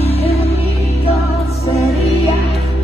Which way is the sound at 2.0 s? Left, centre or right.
Centre.